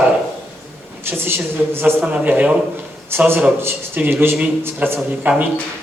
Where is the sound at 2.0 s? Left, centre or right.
Right.